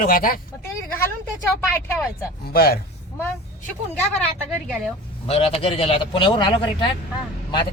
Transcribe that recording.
का आता? मग ते घालून त्याच्यावर पाय ठेवायचा. बर. मग शिकून घ्या बरं आता घरी गेल्यावर. बरं, आता घरी गेलो, आता पुण्यावरून आलो का रिटर्न? हा. मग आता.